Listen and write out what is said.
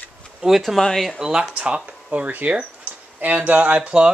With my laptop over here, and I plug.